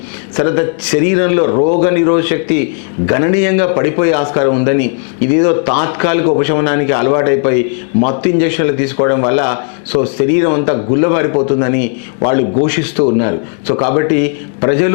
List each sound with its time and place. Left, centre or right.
0.3 s a man's voice: centre
13.1 s a man's voice: centre